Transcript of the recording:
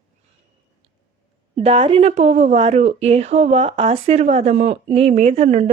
దారిన పోవు వారు యెహోవా ఆశీర్వాదము నీ మీద నుండు.